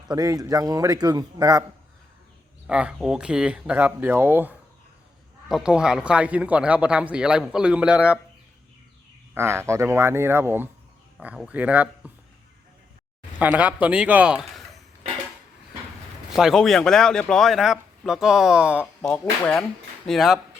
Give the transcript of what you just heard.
ตอนนี้ยังไม่ได้กึ่งนะครับ อ่ะโอเคนะครับ เดี๋ยว ต้องโทรหาลูกค้าอีกทีนึงก่อนนะครับว่าทำสีอะไรผมก็ลืมไปแล้วนะครับ ก็จะประมาณนี้นะครับผม โอเคนะครับ นะครับ ตอนนี้ก็ ใส่ข้อเหวี่ยงไปแล้วเรียบร้อยนะครับ แล้วก็ปอกลูกแหวนนี่นะครับ